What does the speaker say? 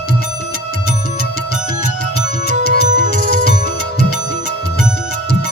(no speech)